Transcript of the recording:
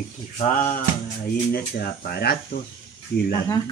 Quijá ahí en este aparato y la.